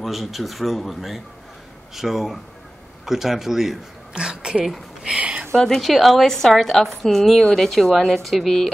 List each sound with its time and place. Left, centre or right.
0.0 s a woman's voice: centre
4.1 s a sound: centre
5.5 s a woman's voice: centre